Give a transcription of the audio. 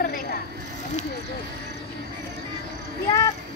Merdeka. Siap.